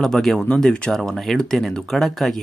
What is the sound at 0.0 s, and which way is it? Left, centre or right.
Speech, centre.